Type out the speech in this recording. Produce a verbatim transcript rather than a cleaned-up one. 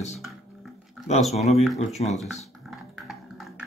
Daha sonra bir ölçüm alacağız.